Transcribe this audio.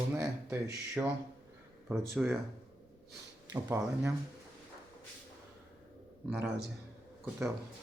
Головне те, що працює опалення. Наразі котел.